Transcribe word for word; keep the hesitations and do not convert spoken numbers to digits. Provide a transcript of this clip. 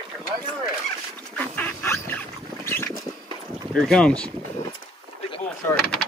Here he comes. Big bull shark.